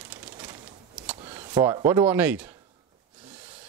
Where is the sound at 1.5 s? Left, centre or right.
Centre.